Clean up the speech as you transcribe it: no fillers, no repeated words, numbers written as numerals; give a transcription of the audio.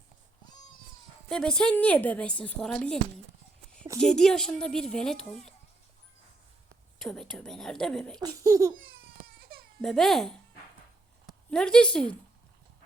Bebe, sen niye bebesin sorabilir miyim? 7 yaşında bir velet ol. Tövbe tövbe, nerede bebek? Bebe. Neredesin?